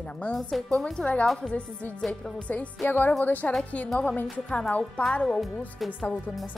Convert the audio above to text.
Manser. Foi muito legal fazer esses vídeos aí pra vocês. E agora eu vou deixar aqui novamente o canal para o Augusto, que ele está voltando nessa